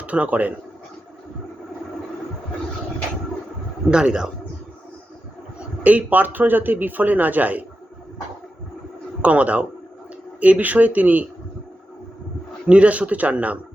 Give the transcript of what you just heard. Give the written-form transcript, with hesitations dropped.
প্রার্থনা করেন। দাঁড়িয়ে দাও। এই প্রার্থনা যাতে বিফলে না যায়, কমা দাও, এ বিষয়ে তিনি নিরাশ হতে চান না।